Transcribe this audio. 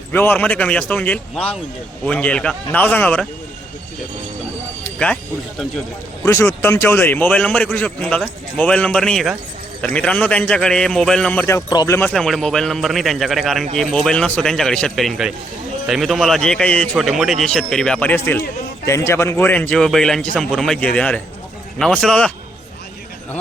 व्यवहारमध्ये कमी जास्त होऊन जाईल? मागून जाईल. होऊन जाईल का? नाव सांगा बरं. काय? पुरुषोत्तम चौधरी. कृषी उत्तम चौधरी. मोबाईल नंबर आहे कृषी उत्तम दादा? मोबाईल नंबर नाही आहे का? तर मित्रांनो, त्यांच्याकडे मोबाईल नंबरचा प्रॉब्लेम असल्यामुळे मोबाईल नंबर नाही त्यांच्याकडे, कारण की मोबाईल नसतो त्यांच्याकडे शेतकरींकडे. तर मी तुम्हाला जे काही छोटे मोठे जे शेतकरी व्यापारी असतील त्यांच्या पण गोऱ्यांची व बैलांची संपूर्ण माहिती देणार आहे. नमस्ते दादा.